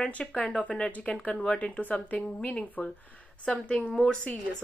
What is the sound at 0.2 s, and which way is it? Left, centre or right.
A woman's voice, centre.